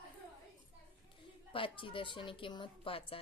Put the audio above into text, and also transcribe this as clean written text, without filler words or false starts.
5ची दर्शनी किंमत 5.